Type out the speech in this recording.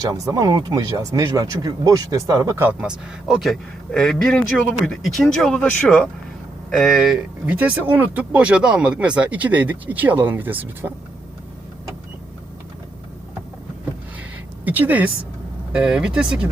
Zaman unutmayacağız mecburen. Çünkü boş viteste araba kalkmaz. Okey. Birinci yolu buydu. İkinci yolu da şu. Vitesi unuttuk, boşa da almadık. Mesela 2'deydik. 2'ye alalım vitesi lütfen. 2'deyiz. Vites 2'de.